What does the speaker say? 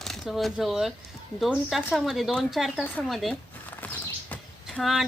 जवळजवळ 2 तासामध्ये, 2-4 तासामध्ये छान.